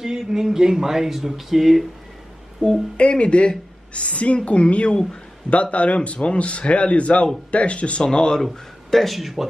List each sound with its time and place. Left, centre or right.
0.0 s speech: centre
2.6 s speech: centre
8.0 s speech: centre
8.4 s speech: centre